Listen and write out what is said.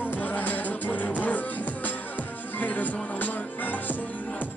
But I had to put in work. Haters on alert.